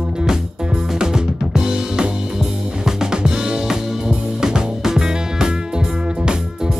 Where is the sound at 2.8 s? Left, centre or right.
Centre.